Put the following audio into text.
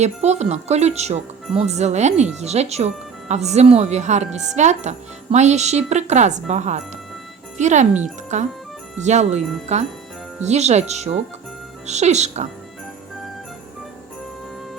Повно колючок, мов зелений їжачок, а в зимові гарні свята має ще й прикрас багато. Пірамідка, ялинка, їжачок, шишка.